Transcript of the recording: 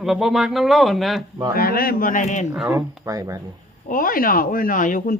เราบ่มักน้ำเล่านะ บ่ ก็เลยบ่ได้เน้น เอาไปบัดนี้ โอ้ยหนอโอ้ยหนออยู่คุณ